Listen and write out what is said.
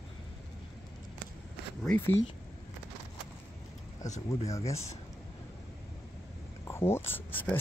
Reefy, as it would be, I guess. Quartz.